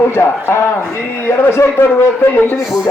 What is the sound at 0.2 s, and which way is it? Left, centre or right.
A man's voice, left.